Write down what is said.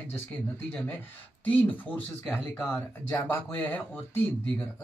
जिसके नतीजे में 3 फोर्सेस के अहलकार जाँ बहक हुए हैं और 3 दीगर।